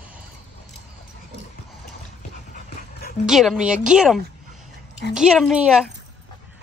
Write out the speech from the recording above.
Get him, Mia. Get him. Get him, Mia.